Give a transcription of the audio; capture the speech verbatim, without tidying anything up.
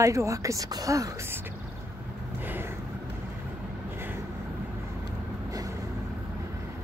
Sidewalk is closed.